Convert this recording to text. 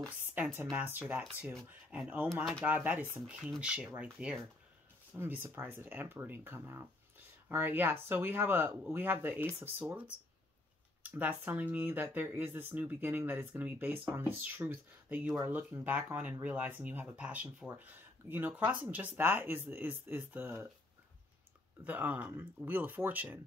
And to master that too. And oh my God, that is some king shit right there. I'm gonna be surprised if Emperor didn't come out. All right, yeah. So we have the Ace of Swords. That's telling me that there is this new beginning that is going to be based on this truth that you are looking back on and realizing you have a passion for. You know, crossing just that is the Wheel of Fortune.